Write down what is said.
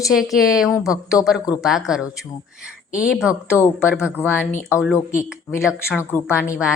છે કે હું ભક્તો પર કૃપા કરું છું. એ ભક્તો ઉપર ભગવાનની અલૌકિક વિલક્ષણ કૃપાની વાત.